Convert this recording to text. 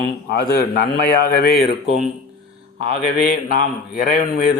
அது நன்மையாகவே இருக்கும். ஆகவே நாம் இறைவன் மீது.